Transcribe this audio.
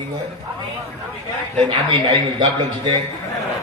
Lain amin aing gablek sih teh.